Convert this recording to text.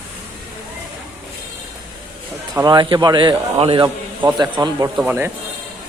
থানা একেবারে অনিরাপদ এখন বর্তমানে।